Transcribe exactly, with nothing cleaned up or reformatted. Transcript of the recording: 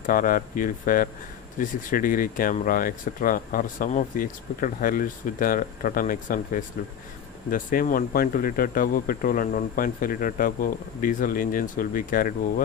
Car air purifier, three sixty degree camera, et cetera are some of the expected highlights with the Tata Nexon facelift. The same one point two liter turbo petrol and one point five liter turbo diesel engines will be carried over.